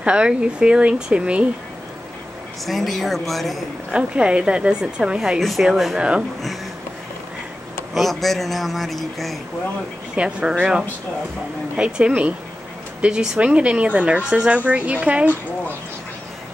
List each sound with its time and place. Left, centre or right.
0.0 s speech: centre
2.6 s speech: centre
3.9 s speech: centre
5.4 s speech: centre
5.9 s speech: centre
7.9 s speech: centre
10.1 s a woman's voice: centre